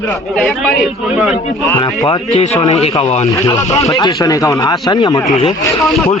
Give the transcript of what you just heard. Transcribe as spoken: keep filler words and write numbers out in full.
અને પચીસો ને એકાવન, જો પચીસો ને એકાવન. આ સનિયા મરચું છે, ફૂલ.